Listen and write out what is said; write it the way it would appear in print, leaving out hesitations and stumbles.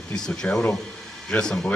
Tisoč evrov. Že sem povedal.